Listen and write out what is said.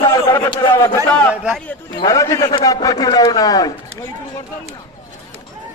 కడప జిల్లా వద్ద మొదటి జతగా పోటీలో ఉన్నాయి.